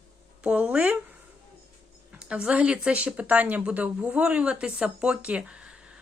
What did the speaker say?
Поли. Взагалі, це ще питання буде обговорюватися, поки.